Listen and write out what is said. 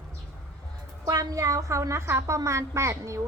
ความยาวเขานะคะประมาณ 8 นิ้ว